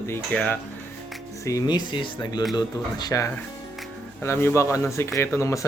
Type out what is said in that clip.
Kaya si Mrs. nagluluto na siya. Alam niyo ba kung anong sikreto ng masarap?